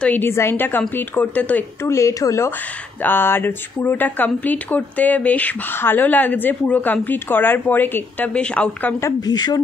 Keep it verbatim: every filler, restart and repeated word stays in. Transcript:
তো এই ডিজাইনটা কমপ্লিট করতে তো একটু লেট হলো, আর পুরোটা কমপ্লিট করতে বেশ ভালো লাগছে। পুরো কমপ্লিট করার পরে কেকটা বেশ আউটকামটা ভীষণ।